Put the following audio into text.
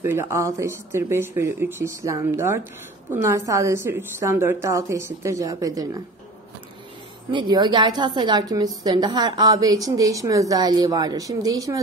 Bölü 6 eşittir 5 bölü 3 işlem 4. Bunlar sadeleşir. 3 işlem 4'te 6 eşittir. Cevap Edirne. Ne diyor? Gerçel sayılar kümesi üzerinde her AB için değişme özelliği vardır. Şimdi değişme